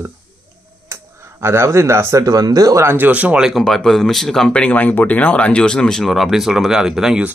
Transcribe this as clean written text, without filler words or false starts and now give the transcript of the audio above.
அதாவது இந்த அசட் வந்து ஒரு 5 வருஷம் உழைக்கும்பா. இப்போ மிஷின் கம்பெனிக்கு வாங்கி போட்டிங்கன்னா ஒரு 5 வருஷம் மிஷின் வரும் அப்படின்னு சொல்கிற மாதிரி அதுக்கு தான் யூஸ்.